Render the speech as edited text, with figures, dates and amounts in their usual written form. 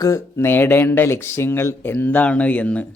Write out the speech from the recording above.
നേടേണ്ട ലക്ഷ്യങ്ങൾ എന്താണ് എന്ന്.